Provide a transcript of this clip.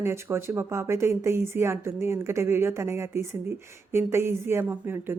నేర్చుకోవచ్చు. మా పాప అయితే ఇంత ఈజీ అంటుంది, ఎందుకంటే వీడియో తనేగా తీసింది. ఇంత ఈజీగా మమ్మీ అంటుంది.